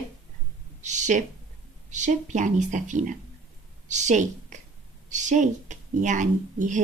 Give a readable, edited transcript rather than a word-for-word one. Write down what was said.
Ship, ship يعني سفينة. Shake, shake يعني يهز.